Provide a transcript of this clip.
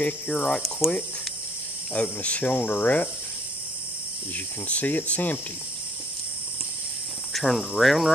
Check here right quick. Open the cylinder up. As you can see, it's empty. Turn it around.